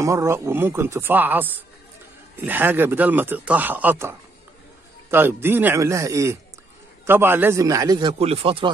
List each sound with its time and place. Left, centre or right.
0.0 s speech: centre